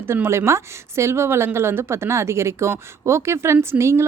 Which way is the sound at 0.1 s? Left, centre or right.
Right.